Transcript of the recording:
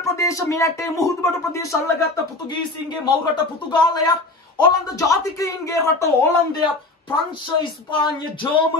ප්‍රදේශ මේ ඇටේ මුහුදුබඩ ප්‍රදේශ අල්ලගත්ත පෘතුගීසින්ගේ මව් රට පෘතුගාලයත්, ඔලන්ද ජාතිකයින්ගේ රට ඕලන්දයත්, ප්‍රංශ, ස්පාඤ්ඤ, ජර්මනි.